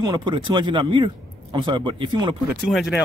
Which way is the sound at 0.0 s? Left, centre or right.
Centre.